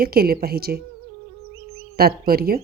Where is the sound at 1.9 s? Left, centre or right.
Right.